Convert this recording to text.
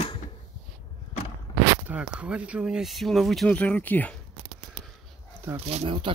Так, хватит ли у меня сил на вытянутой руке? Так, ладно, я вот так.